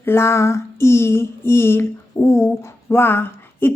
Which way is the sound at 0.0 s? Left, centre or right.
Left.